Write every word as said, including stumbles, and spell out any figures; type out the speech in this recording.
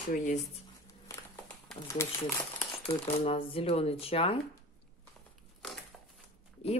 Еще есть, значит, что это у нас? Зеленый чай. И